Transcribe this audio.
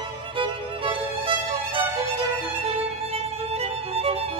(no speech)